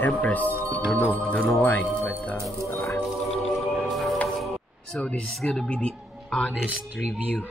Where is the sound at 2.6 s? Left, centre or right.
Left.